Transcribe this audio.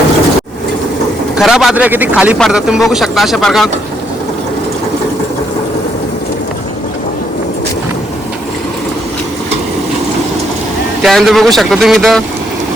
खराब आद्र्या किती खाली पडतात, तुम्ही बघू शकता अशा प्रकार. त्यानंतर बघू शकता तुम्ही इथं.